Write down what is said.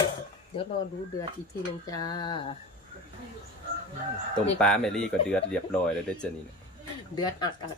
เดี๋ยวรอดูเดือดอีกทีหนึ่งจ้า ต้มปลาแมรี่ก็เดือดเรียบร้อยแล้วเด้อจ้ะนี่ เดือดอักอัก